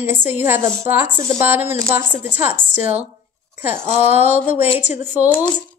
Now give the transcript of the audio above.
And so you have a box at the bottom and a box at the top still. Cut all the way to the fold.